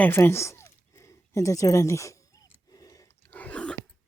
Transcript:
Hi friends, ఇది చూడండి.